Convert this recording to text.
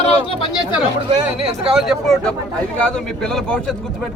పనిచేస్తారు. ఎంత కావాలి చెప్పు. అవి కాదు, మీ పిల్లల భవిష్యత్తు గుర్తుపెట్టుకో.